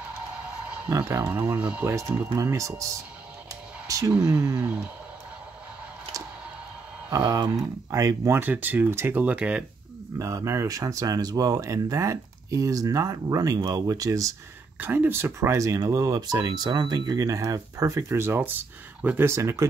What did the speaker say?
Not that one. I wanted to blast him with my missiles. Pew! I wanted to take a look at Mario Sunshine as well, and that is not running well, which is kind of surprising and a little upsetting. So I don't think you're going to have perfect results with this, and it could